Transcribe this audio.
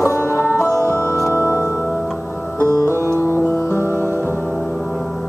(no speech)